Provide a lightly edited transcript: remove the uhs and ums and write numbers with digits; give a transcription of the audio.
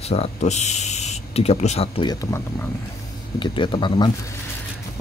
131 ya teman-teman. Begitu ya teman-teman.